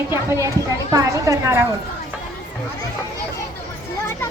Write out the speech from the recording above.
आपण या ठिकाणी पाहणी करणार आहोत.